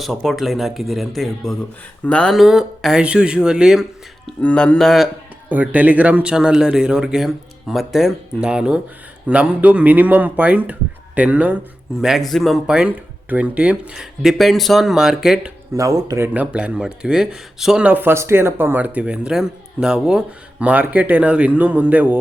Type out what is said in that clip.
Support line ಹಾಕಿದ್ದೀರಿ ಅಂತ ಹೇಳ್ಬೋದು. ನಾನು ಆ್ಯಸ್ ಯೂಶ್ವಲಿ ನನ್ನ ಟೆಲಿಗ್ರಾಮ್ ಚಾನಲಲ್ಲಿ ಇರೋರಿಗೆ ಮತ್ತು ನಾನು ನಮ್ಮದು minimum point 10, maximum point 20, depends on market ನಾವು ಟ್ರೇಡ್ನ ಪ್ಲ್ಯಾನ್ ಮಾಡ್ತೀವಿ. ಸೊ ನಾವು ಫಸ್ಟ್ ಏನಪ್ಪ ಮಾಡ್ತೀವಿ ಅಂದರೆ, ನಾವು ಮಾರ್ಕೆಟ್ ಏನಾದರೂ ಇನ್ನೂ ಮುಂದೆ.